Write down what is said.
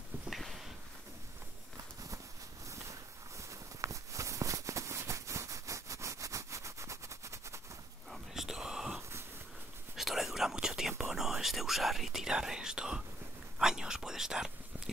Hombre, esto le dura mucho tiempo, ¿no? Es de usar y tirar esto. Años puede estar.